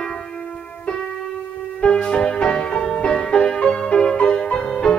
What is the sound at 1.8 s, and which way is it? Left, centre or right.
Music, left.